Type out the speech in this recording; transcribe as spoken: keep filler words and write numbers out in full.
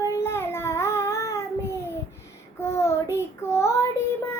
கொள்ளலாமே. கோடி கோடி.